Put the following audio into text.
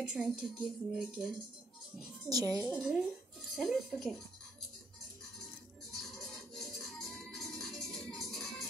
Trying to give me again. Okay. Seven? Okay.